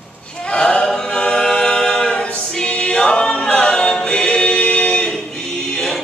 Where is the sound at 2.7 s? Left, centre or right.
Centre.